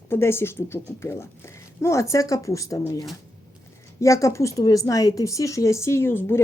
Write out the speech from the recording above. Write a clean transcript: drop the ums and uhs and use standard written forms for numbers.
По 10 штучок купила. Ну, а це капуста моя. Я капусту, ви знаєте всі, що я сію з буряком.